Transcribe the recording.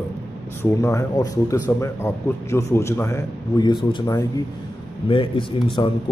सोना है और सोते समय आपको जो सोचना है वो ये सोचना है कि मैं इस इंसान को।